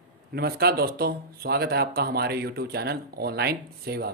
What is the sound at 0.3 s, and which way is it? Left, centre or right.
Speech, right.